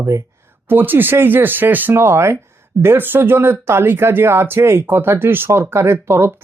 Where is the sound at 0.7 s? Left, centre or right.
Right.